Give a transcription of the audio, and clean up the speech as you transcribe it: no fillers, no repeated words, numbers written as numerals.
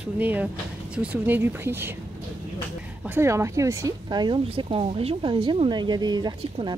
Si vous vous souvenez du prix. Alors ça, j'ai remarqué aussi, par exemple, je sais qu'en région parisienne, il y a des articles qu'on n'a